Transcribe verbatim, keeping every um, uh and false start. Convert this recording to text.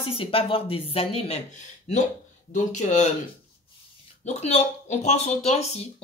Si c'est pas voire des années même. Non. Donc, euh, donc non, on prend son temps ici.